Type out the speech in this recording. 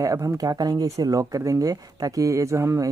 अब हम क्या करेंगे, इसे लॉक कर देंगे ताकि ये जो हम